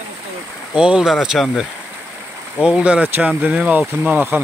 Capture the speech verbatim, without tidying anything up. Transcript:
Oğuldərə kəndi. Oğuldərə kəndinin altından axan.